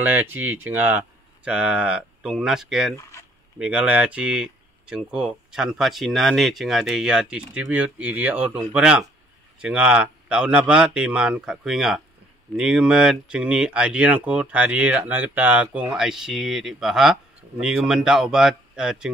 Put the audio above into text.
Meghalaya-chi chinga dongna siken, Meghalaya-chi chingko chanpachinani chingade ia distribute area-o donggiparang chinga da·onaba demand ka·kuenga. Unigimin chingni ID-rangko tarie ra·na gita gong IC re·baha. Unigimin da·oba ching